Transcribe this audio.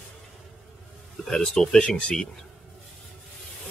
The pedestal fishing seat.